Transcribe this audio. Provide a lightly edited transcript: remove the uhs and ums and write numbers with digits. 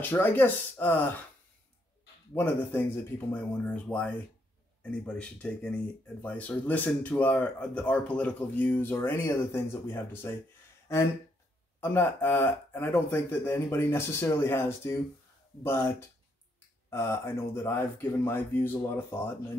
Sure. I guess one of the things that people might wonder is why anybody should take any advice or listen to our political views or any other things that we have to say. And I'm not, and I don't think that anybody necessarily has to, but I know that I've given my views a lot of thought, and I